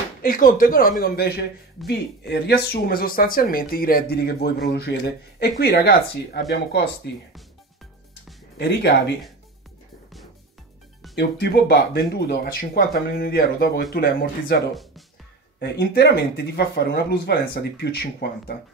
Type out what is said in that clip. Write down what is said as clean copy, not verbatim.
E il conto economico invece vi riassume sostanzialmente i redditi che voi producete. E qui ragazzi abbiamo costi e ricavi. E Optipoba venduto a 50 milioni di euro dopo che tu l'hai ammortizzato interamente ti fa fare una plusvalenza di più 50.